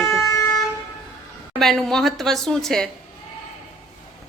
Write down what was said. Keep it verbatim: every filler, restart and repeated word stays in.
ગરબાનું મહત્વ શું છે?